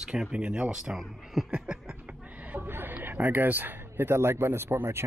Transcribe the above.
Camping in Yellowstone. All right, guys, hit that like button to support my channel.